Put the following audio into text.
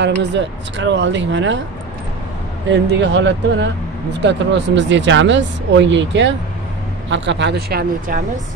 Chiqarib oldik mana. Endigi holatda mana mufta trosimizni yechamiz, o'ngga ekan, orqa podushkani yechamiz.